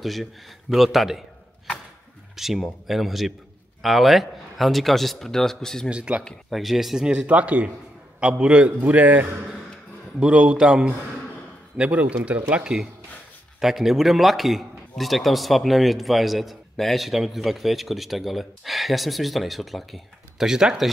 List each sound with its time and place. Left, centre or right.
0.0 s a man's voice: centre
2.3 s a man's voice: centre
5.9 s a man's voice: centre
6.5 s a man's voice: centre
7.1 s a man's voice: right
13.6 s a man's voice: centre